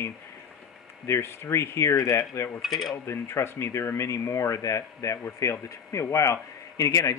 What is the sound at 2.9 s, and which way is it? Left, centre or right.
Speech, left.